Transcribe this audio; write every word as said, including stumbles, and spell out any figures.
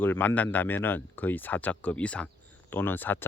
만난다면은 거의 사자급 이상 또는 사자.